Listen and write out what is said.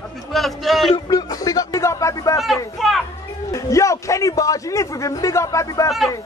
Happy birthday! Big up, big up, happy birthday. Yo, Kenny Bars, you live with him. Big up, happy birthday.